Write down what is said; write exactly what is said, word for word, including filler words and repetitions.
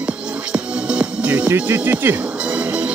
Ти-ти-ти-ти-ти.